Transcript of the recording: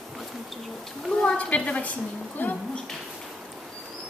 Вот смотри, желтенькую. Теперь давай синенькую.